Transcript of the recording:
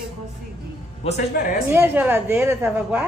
Vocês merecem. Minha geladeira tava guardada.